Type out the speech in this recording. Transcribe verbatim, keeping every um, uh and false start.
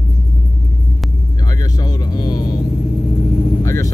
Yeah, I can show the um, I can show.